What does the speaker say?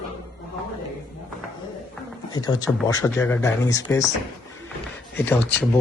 এটা হচ্ছে বসার জায়গা, ডাইনিং স্পেস। এটা হচ্ছে।